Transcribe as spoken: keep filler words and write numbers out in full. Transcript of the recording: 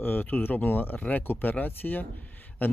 Тут зроблена рекуперація.